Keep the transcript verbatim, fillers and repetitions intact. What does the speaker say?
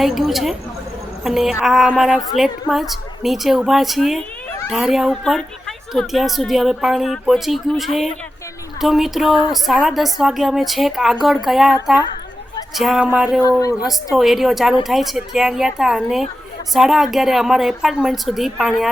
ગયું છે અને આ અમારા ફ્લેટમાં જ નીચે ઊભા છીએ ઢારિયા ઉપર, તો ત્યાં સુધી હવે પાણી પહોંચી ગયું છે. તો મિત્રો, સાડા દસ વાગે અમે છેક આગળ ગયા હતા, જ્યાં અમારો રસ્તો એરિયો ચાલુ થાય છે ત્યાં ગયા હતા અને સાડા અગિયારે અમારા એપાર્ટમેન્ટ સુધી પાણી.